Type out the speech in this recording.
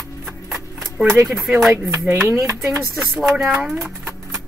Or they could feel like they need things to slow down.